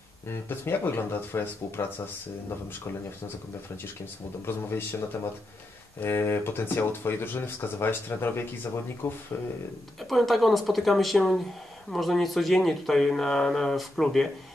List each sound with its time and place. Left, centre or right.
0.3 s speech: left
4.0 s speech: left
10.0 s speech: centre